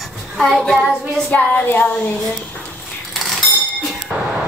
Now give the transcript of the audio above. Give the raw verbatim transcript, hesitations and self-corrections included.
Alright guys, we just got out of the elevator.